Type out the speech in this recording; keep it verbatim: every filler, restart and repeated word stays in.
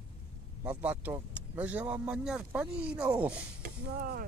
Mi ha fatto, mi si va a mangiare il panino! No.